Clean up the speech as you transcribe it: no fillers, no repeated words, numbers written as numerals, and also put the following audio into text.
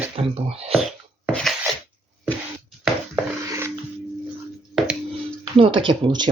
Там буде. Ну, таке вийшло.